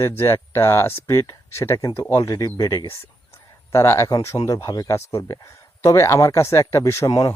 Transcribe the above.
যে একটা স্পিড সেটা কিন্তু অলরেডি বেড়ে গেছে। তারা এখন সুন্দরভাবে কাজ করবে। তবে আমার কাছে একটা বিষয় মনে